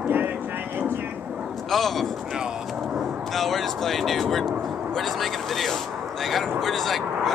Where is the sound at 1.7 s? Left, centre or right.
Centre.